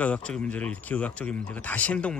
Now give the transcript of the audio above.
의학적인 문제를 일으키고 의학적인 문제가 다시 행동.